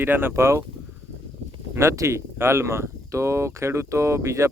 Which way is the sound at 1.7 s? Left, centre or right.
Right.